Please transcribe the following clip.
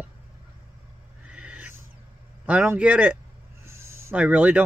I don't get it. I really don't.